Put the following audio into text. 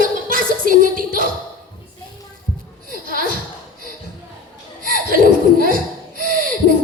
Papasok sa inyo dito? Ha? Alam ko na.